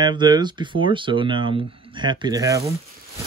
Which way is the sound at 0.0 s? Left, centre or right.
Centre.